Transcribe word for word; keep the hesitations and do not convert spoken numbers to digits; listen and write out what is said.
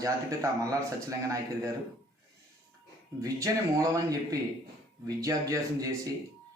జాతిపిత మల్లాడి సత్యలింగ నాయకుడు గారు విద్యని మూలమని చెప్పి విద్యాభ్యాసం చేసి.